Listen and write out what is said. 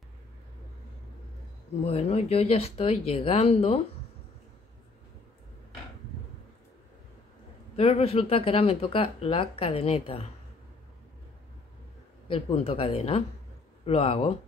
Bueno, yo ya estoy llegando, pero resulta que ahora me toca la cadeneta, el punto cadena. Lo hago.